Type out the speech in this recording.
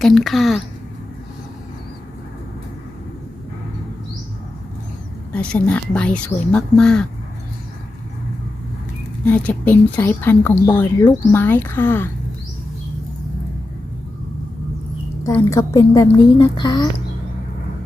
กันค่ะ ลักษณะใบสวยมากๆ น่าจะเป็นสายพันธุ์ของบอนลูกไม้ค่ะ การเขาเป็นแบบนี้นะคะ